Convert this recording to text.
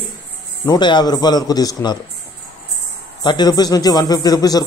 150 రూపాయల వరకు తీసుకున్నారు. 30 రూపీస్ నుంచి 150 రూపీస్ వరకు.